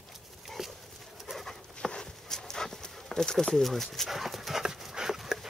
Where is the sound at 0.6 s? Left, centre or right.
Centre.